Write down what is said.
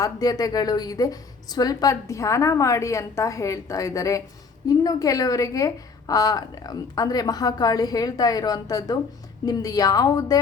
ಸಾಧ್ಯತೆಗಳು ಇದೆ, ಸ್ವಲ್ಪ ಧ್ಯಾನ ಮಾಡಿ ಅಂತ ಹೇಳ್ತಾ ಇದ್ದಾರೆ. ಇನ್ನು ಕೆಲವರಿಗೆ ಅಂದರೆ ಮಹಾಕಾಳಿ ಹೇಳ್ತಾ ಇರುವಂಥದ್ದು, ನಿಮ್ಮದು ಯಾವುದೇ.